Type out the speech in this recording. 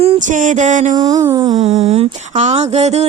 ఆగదు.